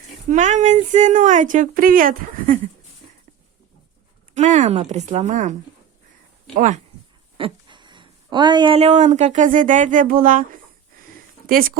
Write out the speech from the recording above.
Мамин синочок, привіт. Мама прийшла, мама. О. Ой, Альонка, кажи, де ти була? Ти ж.